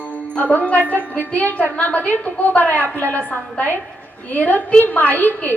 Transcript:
अभंगाच्या द्वितीय चरणामध्ये तुकोबाराय आपल्याला सांगतायत, येरती माईके.